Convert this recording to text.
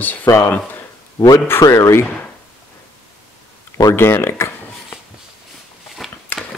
From Wood Prairie Organic.